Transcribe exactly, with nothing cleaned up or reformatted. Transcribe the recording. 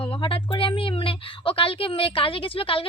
হঠাৎ করে আমি মানে ও কালকে কাজে গেছিলো, কালকে।